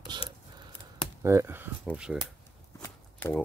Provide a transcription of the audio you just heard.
Yeah, obviously thing.